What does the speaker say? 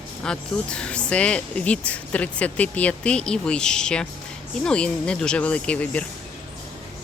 А тут все від 35 і вище. І, ну, і не дуже великий вибір.